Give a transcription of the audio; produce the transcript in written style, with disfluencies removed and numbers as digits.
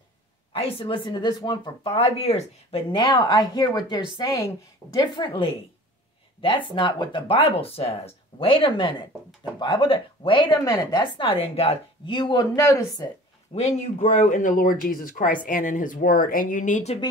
I used to listen to this one for 5 years, but now I hear what they're saying differently. That's not what the Bible says. Wait a minute. The Bible, wait a minute. That's not in God. You will notice it when you grow in the Lord Jesus Christ and in his word, and you need to be.